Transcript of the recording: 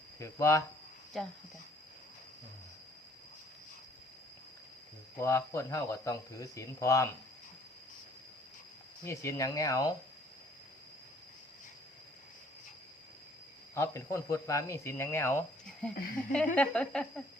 ถืกบ่ จ้ะ จ้ะ ถืกบ่ คนเฮาก็ต้องถือศีลพร้อม มีศีลหยังแหน่เอา เอาเป็นคนพุทธว่ามีศีลหยังแหน่เอา